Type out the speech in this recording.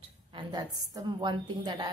And that's the one thing that I